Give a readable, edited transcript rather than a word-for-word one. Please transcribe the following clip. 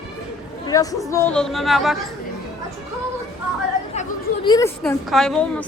Biraz hızlı olalım Ömer bak. Ay, çok kalabalık. Ay, kaybolmuş olabilir eskiden. Kaybolmasın.